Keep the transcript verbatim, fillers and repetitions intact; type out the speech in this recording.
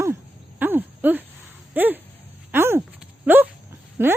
เอ้าเออ เออเอ้าลุกเนื้อ